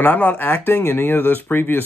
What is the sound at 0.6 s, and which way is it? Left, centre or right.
Speech, left.